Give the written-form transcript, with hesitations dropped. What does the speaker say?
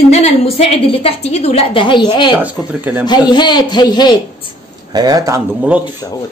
ان أنا المساعد اللي تحت ايده، لا ده هيهات. مش عايز كتر كلام. هيهات هيهات. هيهات عند ام لطفي اهو.